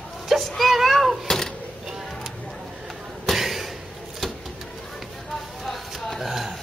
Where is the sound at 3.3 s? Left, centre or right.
Centre.